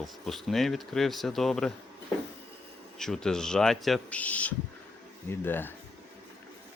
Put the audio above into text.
Впускний відкрився добре. Чути зжаття. Пш, іде.